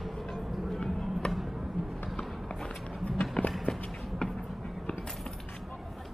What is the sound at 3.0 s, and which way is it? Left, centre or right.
Run, left.